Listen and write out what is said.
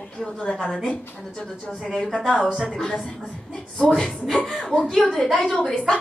大きい音だからね、ちょっと調整がいる方はおっしゃってくださいませね。そうですね。大きい音で大丈夫ですか？